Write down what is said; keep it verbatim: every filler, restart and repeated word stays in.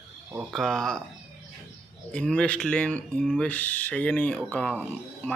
ఒక ఇన్వెస్ట్ లేని ఇన్వెస్ట్ చేయని ఒక.